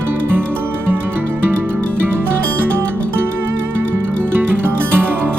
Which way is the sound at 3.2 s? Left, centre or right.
Right.